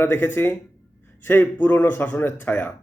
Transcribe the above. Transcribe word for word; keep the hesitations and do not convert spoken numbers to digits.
দেখেছি সেই পুরনো শাসনের ছায়া।